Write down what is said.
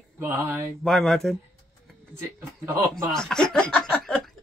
Bye. Bye, Martin. Oh, bye.